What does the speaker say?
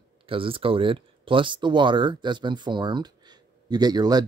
because it's coated, plus the water that's been formed. You get your lead.